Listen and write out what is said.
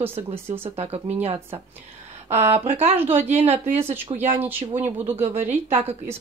Согласился так обменяться. Про каждую отдельно АТС-очку я ничего не буду говорить, так как